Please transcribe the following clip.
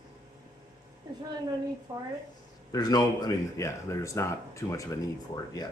There's really no need for it. There's no, I mean, yeah, there's not too much of a need for it yet.